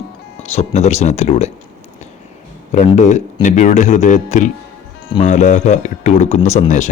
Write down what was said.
സ്വപ്നദർശനത്തിലൂടെ. രണ്ട്, നബിയുടെ ഹൃദയത്തിൽ മാലാഖ ഇട്ടുകൊടുക്കുന്ന സന്ദേശം.